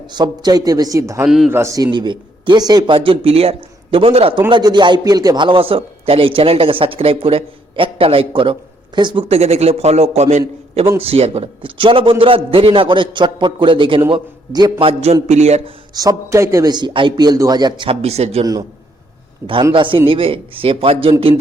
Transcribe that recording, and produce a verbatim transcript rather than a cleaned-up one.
সবচাইতে বেশি ধন রাশি নিবে। কে সেই পাঁচজন প্লেয়ার? তো বন্ধুরা, তোমরা যদি আইপিএলকে ভালোবাসো, তাহলে এই চ্যানেলটাকে সাবস্ক্রাইব করে একটা লাইক করো, ফেসবুক থেকে দেখলে ফলো, কমেন্ট এবং শেয়ার করো। তো চলো বন্ধুরা, দেরি না করে চটপট করে দেখে নেবো যে পাঁচজন প্লেয়ার সবচাইতে বেশি আইপিএল দু হাজার ছাব্বিশের জন্য ধনরাশি নিবে, সে পাঁচজন কিন্তু।